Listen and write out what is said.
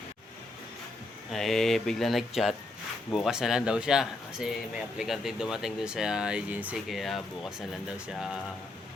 Eh, bigla nag-chat. Bukas na lang daw siya kasi may aplikante dumating doon sa agency kaya bukas na lang daw siya.